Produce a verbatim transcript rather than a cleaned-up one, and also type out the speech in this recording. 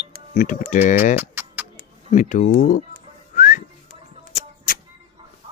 मिठू पुटे मिठू।